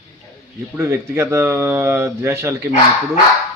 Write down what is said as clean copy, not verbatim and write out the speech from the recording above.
ఇప్పుడు వ్యక్తిగత ద్వేషాలకి మేము ఎప్పుడు.